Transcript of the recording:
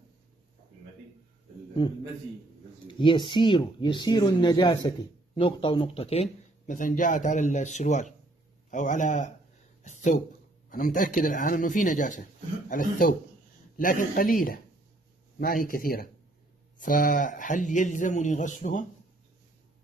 يسير النجاسة، نقطة ونقطتين، مثلا جاءت على السروال أو على الثوب، أنا متأكد الآن أنه في نجاسة على الثوب لكن قليلة ما هي كثيرة، فهل يلزمني غسلها؟